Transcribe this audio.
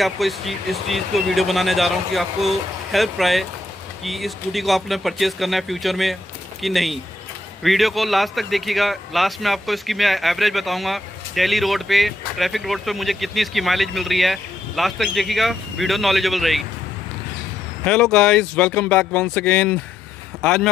आपको इस चीज़ को वीडियो बनाने जा रहा हूँ कि आपको हेल्प रहे कि इस स्कूटी को आपने परचेज़ करना है फ्यूचर में कि नहीं। वीडियो को लास्ट तक देखिएगा, लास्ट में आपको इसकी मैं एवरेज बताऊंगा। दिल्ली रोड पे, ट्रैफिक रोड पे मुझे कितनी इसकी माइलेज मिल रही है। लास्ट तक देखिएगा, वीडियो नॉलेजेबल रहेगी। Hello guys, welcome back once again. आज मैं